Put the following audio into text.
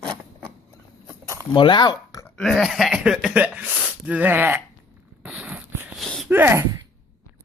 หมดแล้ว